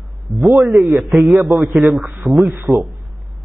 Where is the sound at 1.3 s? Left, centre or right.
Right.